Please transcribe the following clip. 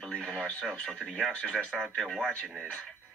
Believe in ourselves. So to the youngsters that's out there watching this,